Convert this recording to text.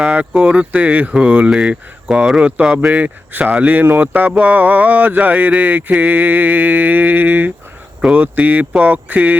করতে হলে করো তবে শালীনতা বজায় রেখে। প্রতিপক্ষে।